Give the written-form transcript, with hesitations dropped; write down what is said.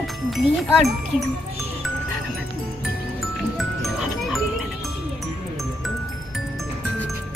Green और blue.